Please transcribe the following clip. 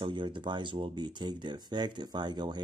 So your device will be take the effect. If I go ahead.